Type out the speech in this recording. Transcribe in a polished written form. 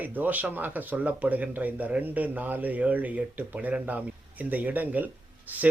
தோஷமாக சொல்லப்படுகின்ற இந்த 2, 4, 7, 8, 12ஆம் இந்த இடங்கள்.